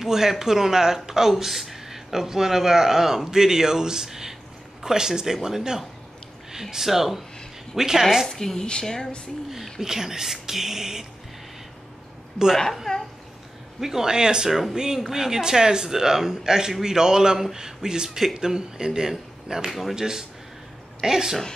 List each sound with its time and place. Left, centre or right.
0.0 s a man's voice: centre
8.3 s speech: centre
9.8 s speech: centre
12.9 s speech: centre
13.7 s speech: centre
14.1 s a man's voice: right
19.7 s speech: centre
20.0 s a man's voice: centre